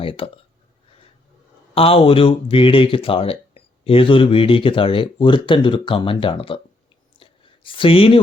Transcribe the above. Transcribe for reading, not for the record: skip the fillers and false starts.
സമയത്ത് ആ ഒരു വീഡിയോയ്ക്ക് താഴെ, ഏതൊരു വീഡിയോയ്ക്ക് താഴെ ഒരുത്തന്റെ ഒരു കമൻറ്റാണത്. ശ്രീനി.